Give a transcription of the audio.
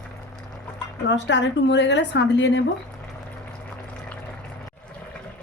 রসটা আর একটু মরে গেলে সাঁতলিয়ে নেব।